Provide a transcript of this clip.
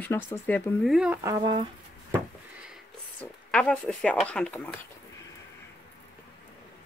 Mich noch so sehr bemühe, aber so. Aber es ist ja auch handgemacht.